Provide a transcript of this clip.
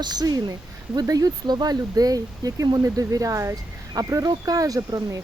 Машини, видають слова людей, яким вони довіряють. А пророк каже про них.